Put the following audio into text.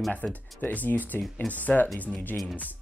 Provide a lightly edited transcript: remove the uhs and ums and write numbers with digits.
method that is used to insert these new genes.